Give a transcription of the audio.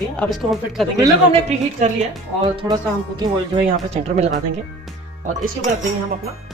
अब इसको हम फिट कर देंगे। ग्रिलर को हमने प्री हीट कर लिया है और थोड़ा सा हम कुकिंग ऑयल जो है यहाँ पे सेंटर में लगा देंगे और इसके ऊपर रख देंगे हम अपना।